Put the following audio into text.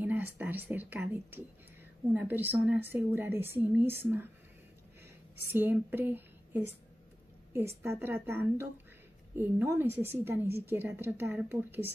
Estar cerca de ti. Una persona segura de sí misma siempre está tratando y no necesita ni siquiera tratar porque